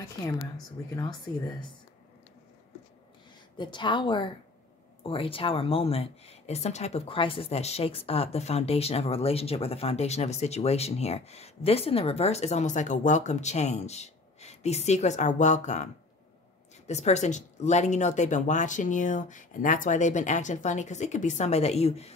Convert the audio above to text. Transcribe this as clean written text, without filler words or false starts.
My camera so we can all see this. The Tower, or a tower moment, is some type of crisis that shakes up the foundation of a relationship or the foundation of a situation here. This in the reverse is almost like a welcome change. These secrets are welcome. This person letting you know that they've been watching you, and that's why they've been acting funny, because it could be somebody that you